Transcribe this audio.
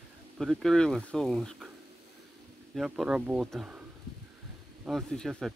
Прикрыло солнышко. Я поработал. А вот сейчас опять.